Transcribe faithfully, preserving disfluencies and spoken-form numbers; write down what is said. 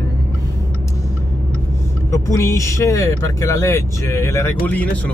Lo punisce perché la legge e le regoline sono